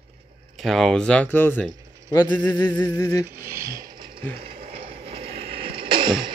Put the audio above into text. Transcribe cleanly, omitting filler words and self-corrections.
Cows are closing.